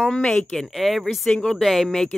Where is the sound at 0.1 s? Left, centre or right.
Left.